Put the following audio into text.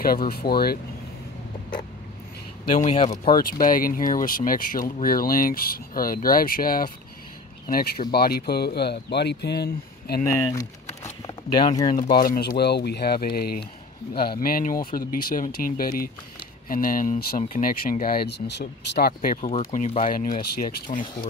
Cover for it. Then we have a parts bag in here with some extra rear links, or a drive shaft, an extra body pin, and then down here in the bottom as well we have a manual for the B-17 Betty, and then some connection guides and some stock paperwork when you buy a new SCX-24.